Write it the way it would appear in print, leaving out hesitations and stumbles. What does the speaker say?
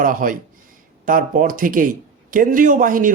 হয়। তারপর থেকেই কেন্দ্রীয় বাহিনীর।